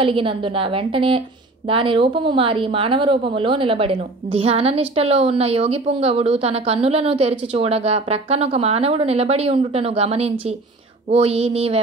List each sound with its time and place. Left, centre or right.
0.0 s speech: right